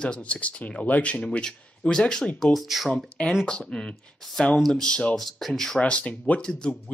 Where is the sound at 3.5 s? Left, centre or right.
Centre.